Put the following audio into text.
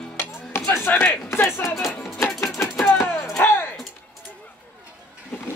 CCB, CCB, hey!